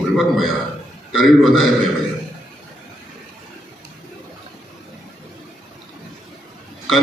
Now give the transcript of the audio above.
Ringawt mai a, ka rilru a na em em a ni.